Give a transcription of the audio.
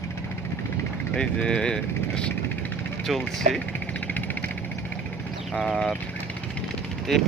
এই যে চলছি। আর এই।